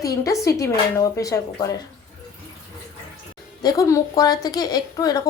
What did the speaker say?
3টে সিটি মেরে নেবো প্রেশার কুকারের। দেখুন মুখ কড়াই থেকে একটু এরকম।